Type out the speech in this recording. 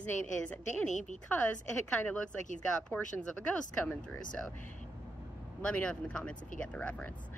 His name is Danny because it kind of looks like he's got portions of a ghost coming through. So let me know in the comments if you get the reference.